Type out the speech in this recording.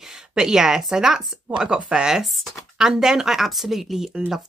But yeah, so that's what I got first. And then I absolutely love